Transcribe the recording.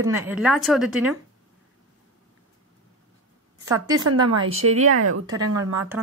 എല്ലാ ചോദ്യത്തിനും സത്യസന്ധമായി ശരിയായ ഉത്തരങ്ങൾ മാത്രം.